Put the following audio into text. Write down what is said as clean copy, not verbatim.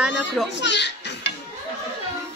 ناكلو.